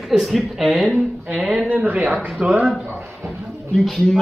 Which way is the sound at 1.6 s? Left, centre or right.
Right.